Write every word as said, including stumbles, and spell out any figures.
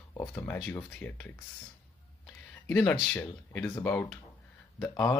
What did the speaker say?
Of the magic of theatrics. In a nutshell, it is about the art.